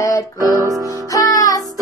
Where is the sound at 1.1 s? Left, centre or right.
Left.